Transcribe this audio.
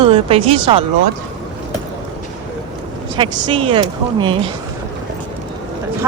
คือไปที่จอดรถ แท็กซี่อะไรพวกนี้แต่ถ้า